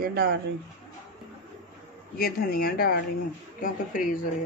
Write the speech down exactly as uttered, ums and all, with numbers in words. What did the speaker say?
ये डाल रही, ये धनिया डाल रही हूँ क्योंकि फ्रीज़ हो।